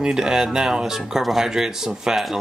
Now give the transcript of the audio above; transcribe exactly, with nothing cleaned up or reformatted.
We need to add now is some carbohydrates, some fat, and a